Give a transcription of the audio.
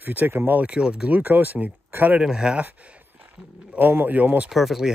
If you take a molecule of glucose and you cut it in half, you almost perfectly